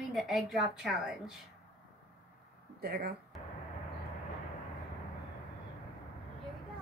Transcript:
The egg drop challenge. There you go. Here we go.